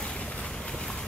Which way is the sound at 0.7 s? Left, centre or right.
Centre.